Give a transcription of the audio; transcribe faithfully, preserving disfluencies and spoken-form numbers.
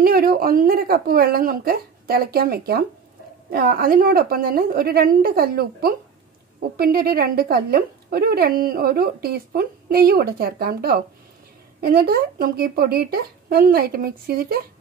ഇനി ഒരു ഒന്നര കപ്പ് വെള്ളം നമുക്ക് തിളയ്ക്കാൻ വെക്കാം. അതിനോടൊപ്പം തന്നെ ഒരു രണ്ട് കല്ല് ഉപ്പും ഉപ്പിന്റെ ഒരു രണ്ട് കല്ലും ഒരു രണ്ട് ഒരു ടീസ്പൂൺ നെയ്യ് കൂടെ ചേർക്കാം കേട്ടോ. എന്നിട്ട് നമുക്ക് ഈ പൊടിയിട്ട് നന്നായിട്ട് മിക്സ് ചെയ്തിട്ട്.